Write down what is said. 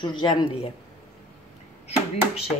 Düşüreceğim diye. Şu büyük şey.